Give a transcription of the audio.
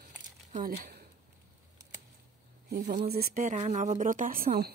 Olha. E vamos esperar a nova brotação.